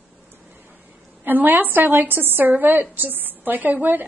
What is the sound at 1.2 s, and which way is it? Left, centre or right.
A woman's voice, right.